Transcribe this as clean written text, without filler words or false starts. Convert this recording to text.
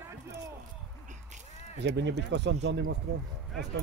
Żeby nie być posądzonym ostro.